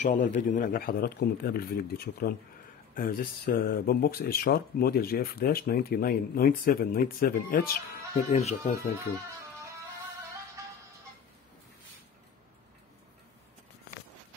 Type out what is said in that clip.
شاء الله الفيديو نال إعجاب حضراتكم، ونتقابل في فيديو جديد. شكرا. This boombox is Sharp model GF-999797H made in Japan. Thank you.